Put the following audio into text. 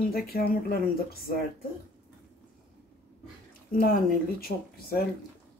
Fırındaki hamurlarım da kızardı. Naneli çok güzel.